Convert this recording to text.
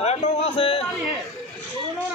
Auto আছে।